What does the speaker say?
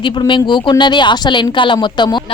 ఇప్పుడు మేము గూకున్నది హాస్టల్ వెనకాల మొత్తము.